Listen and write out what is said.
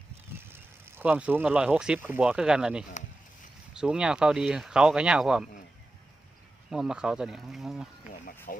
ความสูงก็160คือบวกคือกันล่ะนี่ สูงยาวเขาดีเขาก็ยาวพร้อม ง่วงมาเขาตัวนี้อ๋อ หัวมาเขา